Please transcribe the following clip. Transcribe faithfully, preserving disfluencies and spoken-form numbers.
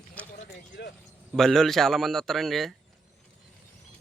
బల్లోళ్ళు చాలామంది వస్తారండి.